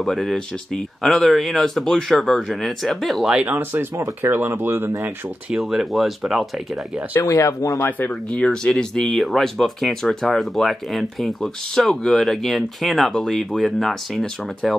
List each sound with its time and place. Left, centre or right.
0.0 s speech: centre
3.4 s speech: right
3.9 s speech: right
5.5 s speech: centre
7.2 s speech: left
8.1 s speech: centre